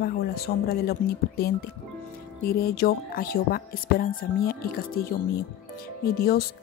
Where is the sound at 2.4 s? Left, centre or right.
Left.